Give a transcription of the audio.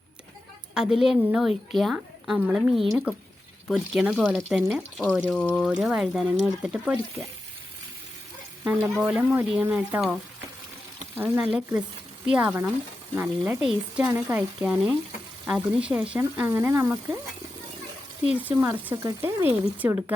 അതിൽ എണ്ണ ഒഴിക്കുക. നമ്മൾ മീനൊക്കെ പൊരിക്കണ പോലെ തന്നെ ഓരോരോ വഴുതനങ്ങ എടുത്തിട്ട് പൊരിക്കുക. നല്ലപോലെ മൊരിയണം കേട്ടോ. അത് നല്ല ക്രിസ്പി ആവണം. നല്ല ടേസ്റ്റാണ് കഴിക്കാൻ. അതിന് ശേഷം അങ്ങനെ നമുക്ക് തിരിച്ച് മറിച്ചൊക്കെ ഇട്ട് വേവിച്ച് കൊടുക്കുക.